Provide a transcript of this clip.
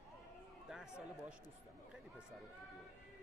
10 سال باش دوستم، خیلی پسر خوبیه.